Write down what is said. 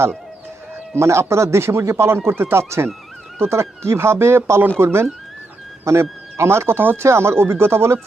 মানে আপনারা দেশি মুরগি পালন করতে চাচ্ছেন, তো তারা কিভাবে পালন করবেন? মানে আমার কথা হচ্ছে, আমার অভিজ্ঞতা বলে।